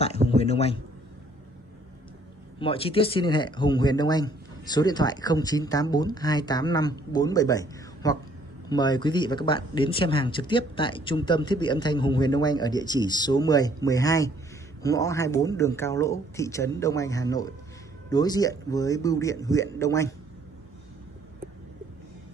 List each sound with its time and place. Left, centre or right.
0.4 s a man's voice: centre
2.6 s speech: centre